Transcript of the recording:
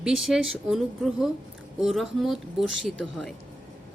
বিশেষ অনুগ্রহ ও রহমত বর্ষিত হয়।